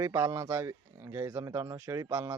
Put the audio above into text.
शेळी पालनाचा घ्यायचा मित्रांनो, शेळी पालनाचा.